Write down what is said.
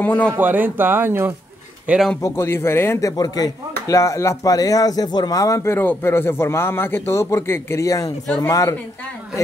Como unos 40 años era un poco diferente porque las parejas se formaban, pero se formaban más que todo porque querían formar.